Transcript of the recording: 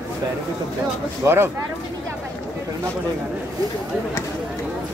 गौरव करना पड़ेगा ना।